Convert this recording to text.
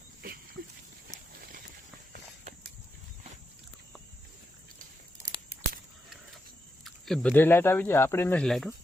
એ બધે લાઈટ આવી જાય, આપણે નથી લાઈટ.